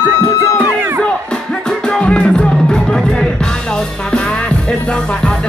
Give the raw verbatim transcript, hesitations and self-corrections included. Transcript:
Just put your hands up. Yeah, keep your hands up. Come again. Okay, I lost my mind. It's on my out the.